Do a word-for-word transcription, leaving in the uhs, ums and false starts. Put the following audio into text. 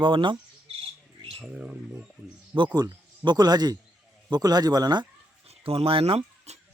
বাবার নাম? বকুল। বকুল, বকুল হাজি, বকুল হাজি বলে না? তোমার মায়ের নাম?